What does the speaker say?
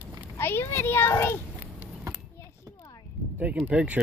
Are you videoing me? Yes, you are. Taking pictures.